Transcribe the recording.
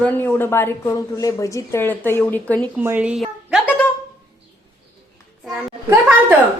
एवढं बारीक करून तुले भजी तळलं तर एवढी कणिक मळली. गप का तू? काय पालत?